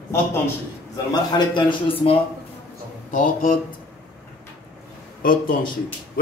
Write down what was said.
التنشيط. إذا المرحلة الثانية شو اسمها؟ طاقة التنشيط.